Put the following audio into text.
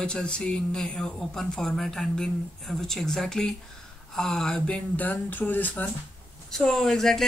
OHLC in a open format and been which exactly I've been done through this one. So exactly.